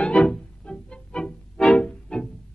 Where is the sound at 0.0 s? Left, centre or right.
Centre.